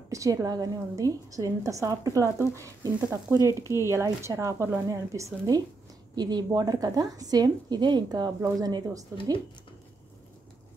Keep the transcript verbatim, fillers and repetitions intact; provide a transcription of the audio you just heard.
చీర లాగానే ఉంది. సో ఇంత సాఫ్ట్ క్లాత్ ఇంత తక్కువ రేటుకి ఎలా ఇచ్చారు ఆఫర్లో అని అనిపిస్తుంది. ఇది బార్డర్ కదా, సేమ్ ఇదే ఇంకా బ్లౌజ్ అనేది వస్తుంది.